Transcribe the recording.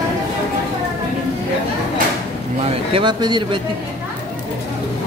Vamos a ver, ¿qué va a pedir Betty?